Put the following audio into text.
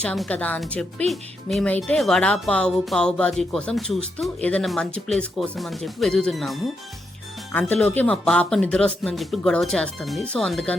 వచ్చాం కదా అని చెప్పి మేమైతే వడాపావు, పావు బాజీ కోసం చూస్తూ ఏదైనా మంచి ప్లేస్ కోసం అని చెప్పి వెతుకుతున్నాము. అంతలోకే మా పాప నిద్ర వస్తుందని చెప్పి గొడవ చేస్తుంది. సో అందుకని.